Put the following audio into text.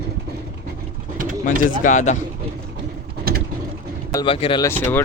म्हणजेच गादा. बाकी राहिला शेवट.